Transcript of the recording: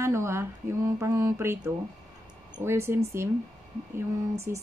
Ano yung pang prito, oil simsim, yung.